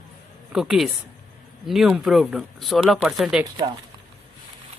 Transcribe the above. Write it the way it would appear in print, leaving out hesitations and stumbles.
Cookies new improved 16% extra.